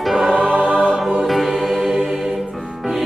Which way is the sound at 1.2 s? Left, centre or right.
Centre.